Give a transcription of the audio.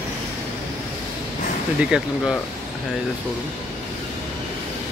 तो डिकैथलॉन का है इधर शोरूम।